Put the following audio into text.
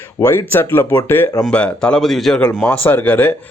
White ஷர்ட்டில் போட்டு ரொம்ப தளபதி விஜய் அவர்கள் மாசாக இருக்கார்.